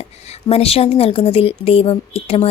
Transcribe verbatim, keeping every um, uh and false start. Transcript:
മനഃശാന്തി നൽകുന്നതിൽ ദൈവം ഇത്രമാത്രം.